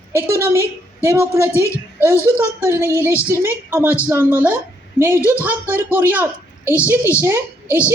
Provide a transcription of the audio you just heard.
Ekonomik, demokratik, özlük haklarını iyileştirmek amaçlanmalı, mevcut hakları koruyan eşit işe eşit